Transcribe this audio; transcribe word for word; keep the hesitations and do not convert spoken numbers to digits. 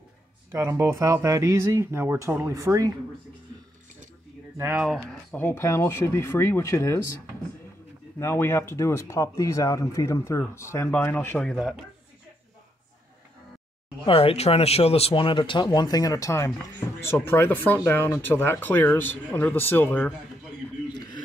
Got them both out that easy. Now we're totally free. Now the whole panel should be free, which it is. Now all we have to do is pop these out and feed them through. Stand by and I'll show you that. All right, trying to show this one at a time, one thing at a time. So pry the front down until that clears under the sill there.